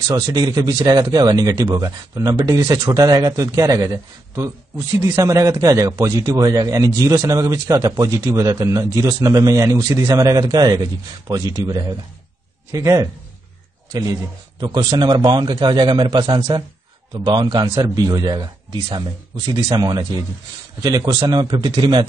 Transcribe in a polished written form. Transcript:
180 degree के बीच रहेगा तो क्या होगा, निगेटिव होगा। तो 90 डिग्री से छोटा रहेगा तो क्या रहेगा, तो उसी दिशा में रहेगा तो क्या हो जाएगा, पॉजिटिव हो जाएगा। यानी 0 से 90 के बीच क्या होता है, पॉजिटिव हो जाता है। 0 से 90 में यानी उसी दिशा में रहेगा तो क्या हो जाएगा जी, पॉजिटिव रहेगा। ठीक है, चलिए जी, तो क्वेश्चन नंबर 52 का क्या हो जाएगा मेरे पास आंसर, तो 52 का आंसर बी हो जाएगा, दिशा में, उसी दिशा में होना चाहिए जी। चलिए क्वेश्चन नंबर 53 में आते।